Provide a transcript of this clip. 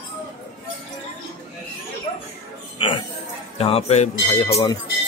यहाँ पे भाई हवन।